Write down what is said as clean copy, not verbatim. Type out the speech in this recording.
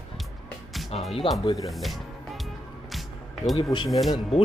아, 이거 안 보여드렸네. 여기 보시면은.